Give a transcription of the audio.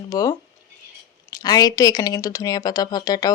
আর এই তো এখানে কিন্তু ধনিয়া পাতা ভর্তাটাও।